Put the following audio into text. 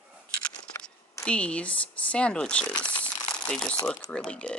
These sandwiches. They just look really good.